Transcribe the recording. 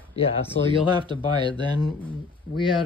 Yeah, so you'll have to buy it. Then we had